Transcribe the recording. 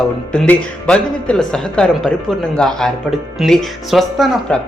ఉంటుంది. బంధుమిత్రుల సహకారం పరిపూర్ణంగా ఏర్పడుతుంది. స్వస్థాన ప్రాప్తి.